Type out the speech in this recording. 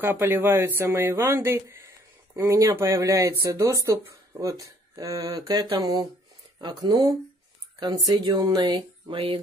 Пока поливаются мои ванды, у меня появляется доступ вот к этому окну концидиумной моей.